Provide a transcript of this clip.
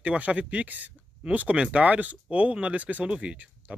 Tem uma chave Pix nos comentários ou na descrição do vídeo, tá